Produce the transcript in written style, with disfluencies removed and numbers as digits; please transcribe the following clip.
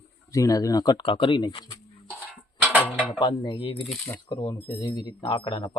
ઝીણા ઝીણા કટકા કરી નાખીએ. પાનને એવી રીતના જ કરવાનું છે જેવી રીતના આકડાના.